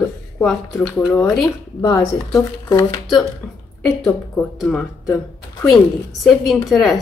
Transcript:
Quattro colori, base, top coat e top coat matte. Quindi se vi interessa.